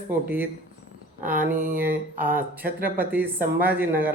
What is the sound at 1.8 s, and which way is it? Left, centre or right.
Speech, centre.